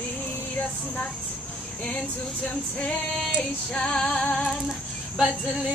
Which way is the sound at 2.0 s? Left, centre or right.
Left.